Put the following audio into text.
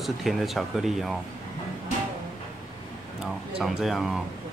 是甜的巧克力哦，然后长这样哦。